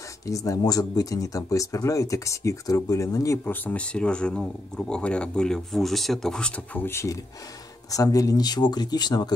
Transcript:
Я не знаю, может быть, они там поисправляют те косяки, которые были на ней. Просто мы с Сережей, ну, грубо говоря, были в ужасе от того, что получили. На самом деле ничего критичного, как